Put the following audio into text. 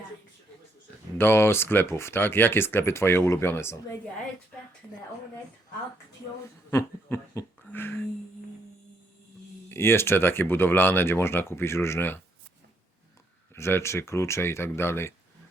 Do sklepów, tak? Jakie sklepy twoje ulubione są? Media Expert, Neonet, Action. I jeszcze takie budowlane, gdzie można kupić różne rzeczy, klucze i tak dalej.